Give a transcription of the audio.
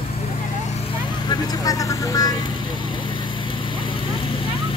Lebih cepat teman-teman.